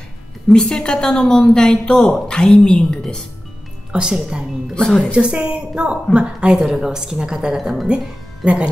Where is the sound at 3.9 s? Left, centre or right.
Centre.